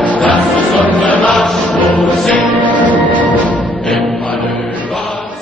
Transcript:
Das ist unsere Marschmusik. Immer.